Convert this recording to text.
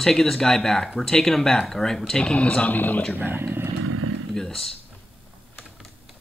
Taking this guy back. We're taking him back, all right? We're taking the zombie villager back. Look at this.